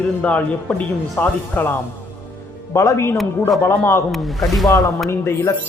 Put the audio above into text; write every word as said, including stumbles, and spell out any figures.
இருந்தால் எப்படியும் சாதிக்கலாம். பலவீனம் கூட பலமாகும். கடிவாளம் அணிந்த இலக்கு.